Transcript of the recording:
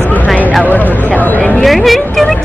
Behind our hotel, and we are heading to the